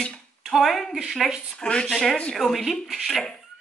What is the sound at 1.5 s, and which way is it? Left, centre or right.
Speech, left.